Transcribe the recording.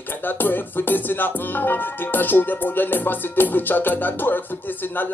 Get that work for this in a Think that show you boy you never see the picture. Get that work for this in a.